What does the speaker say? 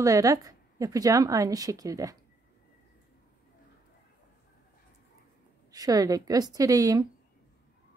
Dolayarak yapacağım aynı şekilde. Şöyle göstereyim.